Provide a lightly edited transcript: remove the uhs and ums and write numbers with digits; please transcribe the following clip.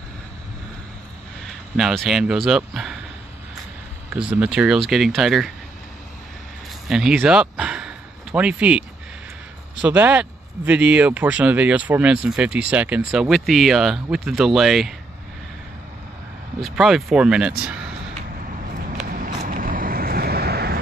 Now his hand goes up because the material's getting tighter. And he's up 20 feet. So that video portion of the video is 4 minutes and 50 seconds. So with the delay, it was probably 4 minutes.